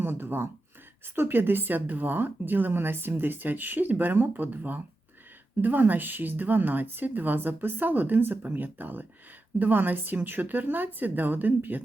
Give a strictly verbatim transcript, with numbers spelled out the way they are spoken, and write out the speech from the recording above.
два. сто п'ятдесят два ділимо на сімдесят шість, беремо по два. два на шість – дванадцять, два записали, один запам'ятали. два на сім – чотирнадцять, да один – п'ятнадцять.